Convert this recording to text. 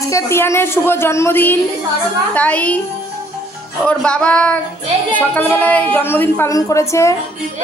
আজকে তিয়ানের শুভ জন্মদিন, তাই ওর বাবা সকালবেলায় জন্মদিন পালন করেছে।